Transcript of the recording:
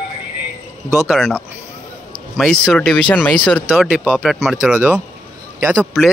Gokarna, Mysuru division, Mysuru third depot operate ಮಾಡ್ತಿರೋದು. ಯಾವುದೋ place.